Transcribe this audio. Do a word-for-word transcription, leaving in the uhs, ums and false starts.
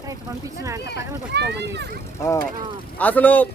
పంపించిన అంట పగల కొట్టుకోమనేసి. ఆ. అసలు.